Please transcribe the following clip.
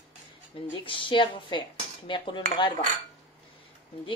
من ديك الشيء الرفيع كما يقولوا المغاربة، من ديك.